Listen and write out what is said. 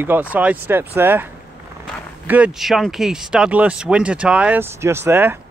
You've got side steps there. Good chunky studless winter tires just there.